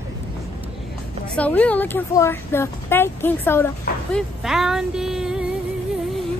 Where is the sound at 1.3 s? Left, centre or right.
Centre.